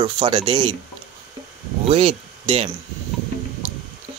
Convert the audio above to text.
Faraday with them.